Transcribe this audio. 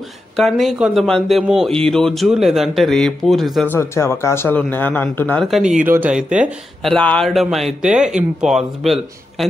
కానీ కొంతమంది ఏమో ఈరోజు లేదంటే రేపు రిజల్ట్స్ వచ్చే అవకాశాలు ఉన్నాయని అంటున్నారు. కానీ ఈరోజు అయితే రావడం అయితే ఇంపాసిబుల్.